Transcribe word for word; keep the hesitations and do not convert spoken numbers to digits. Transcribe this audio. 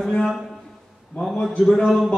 Mia, Mohammad Zuber Alam.